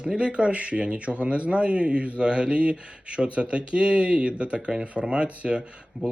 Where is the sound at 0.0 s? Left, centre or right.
Right.